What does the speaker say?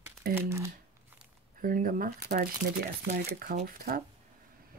In Hüllen gemacht, weil ich mir die erstmal gekauft habe.